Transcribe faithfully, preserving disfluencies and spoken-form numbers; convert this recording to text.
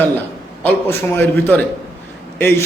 ইনশাআল্লাহ অল্প সময়ের ভিতরে এই।